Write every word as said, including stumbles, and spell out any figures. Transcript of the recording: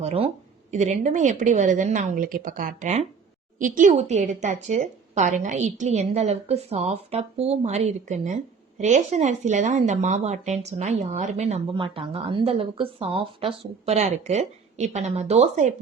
வரும். இது ரெண்டுமே எப்படி வருதுன்னு நான் உங்களுக்கு இப்போ காட்டுறேன். இட்லி ஊற்றி எடுத்தாச்சு. பாருங்க, இட்லி எந்த அளவுக்கு சாஃப்டாக பூ மாதிரி இருக்குன்னு. ரேஷன் அரிசியில தான் இந்த மாவு ஆட்டினேன்னு சொன்னால் யாருமே நம்ப மாட்டாங்க. அந்த அளவுக்கு சாஃப்டாக சூப்பராக இருக்குது. இப்போ நம்ம தோசை எப்படி